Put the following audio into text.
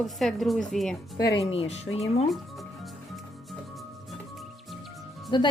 Все, друзі, перемішуємо.